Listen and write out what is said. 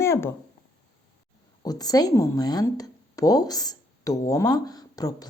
Небо. У цей момент повз Тома.